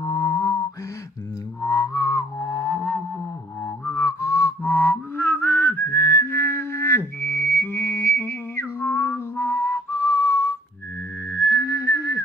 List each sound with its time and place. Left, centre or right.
0.0 s music: left
1.7 s music: left
2.4 s music: left
3.6 s music: left
11.3 s a sound: left
11.6 s whistling: left